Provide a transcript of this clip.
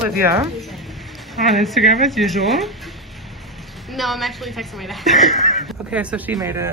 Olivia on Instagram as usual. No, I'm actually texting my dad. Okay, so she made it.